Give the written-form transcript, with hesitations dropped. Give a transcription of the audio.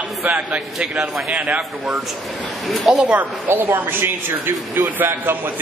The fact I can take it out of my hand afterwards. All of our machines here do in fact come with